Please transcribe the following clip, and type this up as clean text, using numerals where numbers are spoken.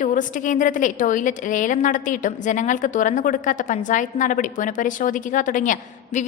Tourist കേന്ദ്രത്തിലെ toilet ലേലം നടത്തിയിട്ടും ജനങ്ങൾക്ക് തുറന്നുകൊടുക്കാത്ത പഞ്ചായത്ത് നടപടി പുനഃപരിശോധിക്കുക തുടങ്ങിയ വിവിധ.